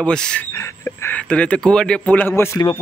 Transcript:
Bos. Ternyata kuat dia pulang, bos. 50.